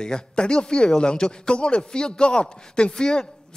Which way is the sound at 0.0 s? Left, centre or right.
Left.